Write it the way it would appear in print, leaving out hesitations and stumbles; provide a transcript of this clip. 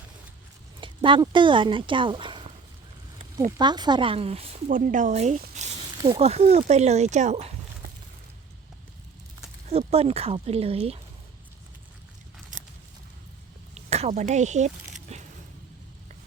บางเตื้อนะเจ้า ปูปะฝรั่งบนดอย ปูก็หื้อไปเลยเจ้า หื้อเปิ้นเขาไปเลย เขาบ่ได้เฮ็ด